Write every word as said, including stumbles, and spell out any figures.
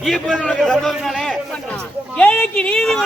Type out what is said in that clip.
இப்போது உனக்கு சந்தோஷம் தானே? ஏழைக்கு நீதி.